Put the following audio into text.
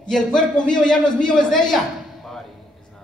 Y el cuerpo mío ya no es mío, es de ella. Body is not.